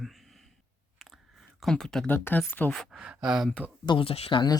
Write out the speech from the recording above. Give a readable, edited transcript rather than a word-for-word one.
Komputer do testów był zasilany.